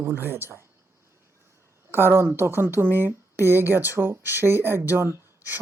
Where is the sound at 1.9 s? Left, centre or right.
Right.